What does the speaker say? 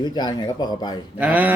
วิจารณ์ยังไงก็ปล่อยเขาไปนะครับ